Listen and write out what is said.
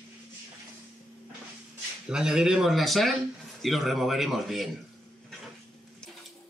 Le añadiremos la sal y lo removeremos bien.